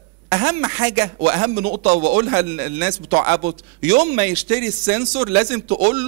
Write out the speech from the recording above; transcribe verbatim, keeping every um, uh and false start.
اهم حاجة واهم نقطة وبقولها للناس بتوع ابوت، يوم ما يشتري ال sensor لازم تقول.